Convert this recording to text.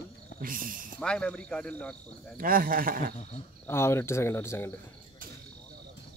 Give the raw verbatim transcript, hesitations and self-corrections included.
My memory card will not full. ആ, ഒരു എട്ട് സെക്കൻഡ്, ഒറ്റ സെക്കൻഡ്.